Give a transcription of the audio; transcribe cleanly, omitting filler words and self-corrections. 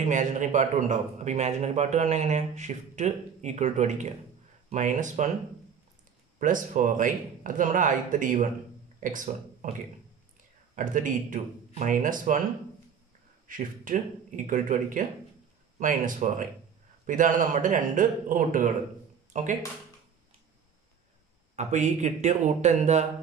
Imaginary പാർട്ടും ഉണ്ടാവും. അപ്പോൾ ഇമാജിനറി പാർട്ട് കാണാൻ എങ്ങനെയാണ്? Shift equal to അടിക്കുക, -1 + 4i, അത് നമ്മുടെ ആദ്യത്തെ d1 x1. Okay, അടുത്ത d2 -1 shift equal to അടിക്കുക, -4i. അപ്പോൾ ഇതാണ് നമ്മുടെ രണ്ട് റൂട്ടുകൾ. ഓക്കെ, അപ്പോൾ ഈ കിട്ടിയ റൂട്ട് എന്താ?